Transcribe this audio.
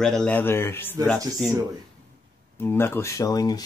Leather. That's just silly. Knuckles showing and